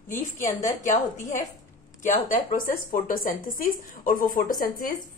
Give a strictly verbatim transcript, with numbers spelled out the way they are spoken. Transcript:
Leaf के अंदर क्या होती है, क्या होता है प्रोसेस? फोटोसिंथेसिस। और वो फोटोसिंथेसिस।